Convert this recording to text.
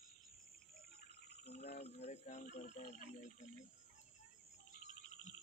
हमरा घरे काम करता SBI का।